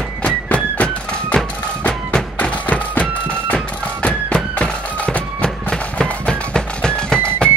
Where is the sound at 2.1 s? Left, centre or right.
Left.